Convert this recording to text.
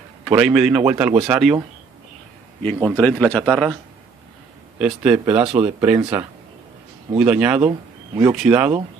Por ahí me di una vuelta al huesario y encontré entre la chatarra este pedazo de prensa muy dañado, muy oxidado.